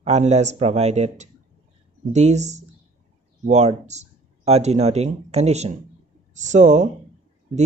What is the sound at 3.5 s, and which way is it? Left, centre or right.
Speech, right.